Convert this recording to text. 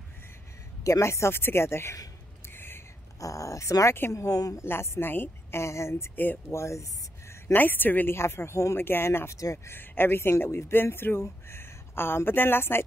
Get myself together. Samara came home last night and it was nice to really have her home again after everything that we've been through. But then last night